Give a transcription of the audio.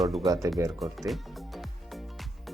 ঢুকাতে বের করতে।